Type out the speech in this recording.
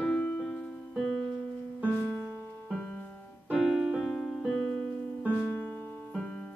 (no speech)